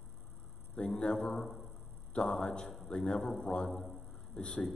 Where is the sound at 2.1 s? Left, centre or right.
Centre.